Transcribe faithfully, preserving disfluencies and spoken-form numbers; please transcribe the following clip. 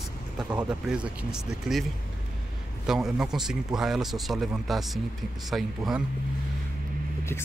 Tá com a roda presa aqui nesse declive. Então eu não consigo empurrar ela se eu só levantar assim e sair empurrando. O que que